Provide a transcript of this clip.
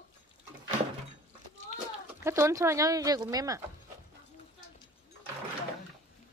Cái tuấn cho nhau như của mẹ mà.